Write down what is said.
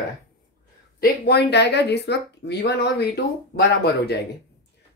तो एक पॉइंट आएगा जिस वक्त V1 और V2 बराबर हो जाएंगे।